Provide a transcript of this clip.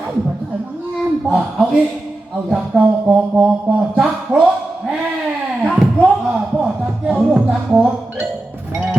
บ่ใจ้ มันงามป้อ เอาอีก เอา จักเก้า ก ก ก จักรถ แน่ จักรถ ป้อจักแก้ว ลูกจักรถ แน่